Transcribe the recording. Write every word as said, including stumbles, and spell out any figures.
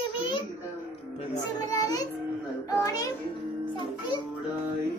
Similar is Ori circle.